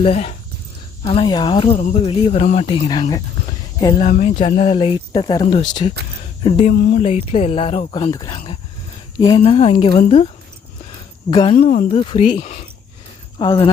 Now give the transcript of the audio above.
இல்லை, ஆனால் யாரும் ரொம்ப வெளியே வர மாட்டேங்கிறாங்க. எல்லாமே ஜன்னலை லைட்டாக திறந்து வச்சுட்டு டிம்மு லைட்டில் எல்லாரும் உட்காந்துக்கிறாங்க. ஏன்னா அங்கே வந்து கன்று வந்து ஃப்ரீ. அதனால்.